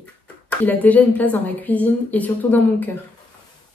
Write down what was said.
Il a déjà une place dans ma cuisine et surtout dans mon cœur.